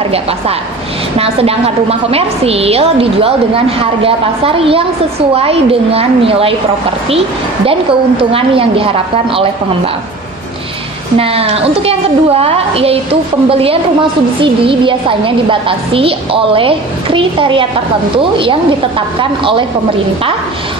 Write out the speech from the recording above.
Harga pasar. Nah, sedangkan rumah komersil dijual dengan harga pasar yang sesuai dengan nilai properti dan keuntungan yang diharapkan oleh pengembang. Nah, untuk yang kedua, yaitu pembelian rumah subsidi biasanya dibatasi oleh kriteria tertentu yang ditetapkan oleh pemerintah.